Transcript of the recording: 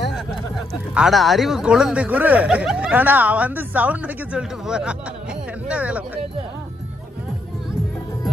அட அறிவு கொழுந்து குரு. ஆனா அவன் வந்து சவுண்ட் வைக்க சொல்லிட்டு போறான். என்ன வேலை?